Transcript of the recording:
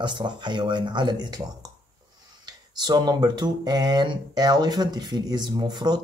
أسرع حيوان على الإطلاق. السؤال number 2، an elephant، الفيل is مفرد.